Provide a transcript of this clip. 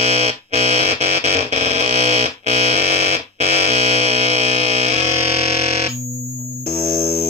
(no speech)